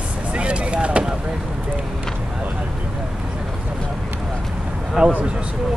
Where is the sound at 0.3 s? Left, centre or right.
Right.